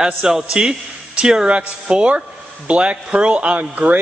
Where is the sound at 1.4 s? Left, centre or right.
Right.